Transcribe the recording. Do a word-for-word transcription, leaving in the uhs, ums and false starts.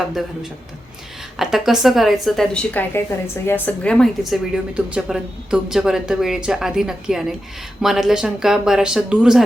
घालू शकतात. आता कसं करायचं, त्या दिवशी काय काय करायचं, या सगळ्या माहितीचे व्हिडिओ मी तुमच्यापर्यंत तुमच्यापर्यंत वेळेच्या आधी नक्की आणेल. मनातल्या शंका बऱ्याचशा दूर झाल्या.